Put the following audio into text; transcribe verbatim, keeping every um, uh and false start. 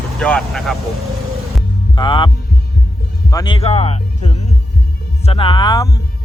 สุดยอดนะครับผม ครับ ตอนนี้ก็ถึงสนาม